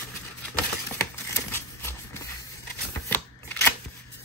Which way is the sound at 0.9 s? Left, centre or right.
Centre.